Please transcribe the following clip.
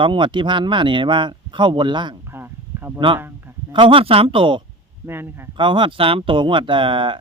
องงวดที่ผ่านมานี่ให้ว่าเข้าบนล่าง ค่ะเข้าบน เนาะ ล่างค่ะ เข้าฮอดสามตัว แม่นค่ะ เข้าฮอดสามตัวงวด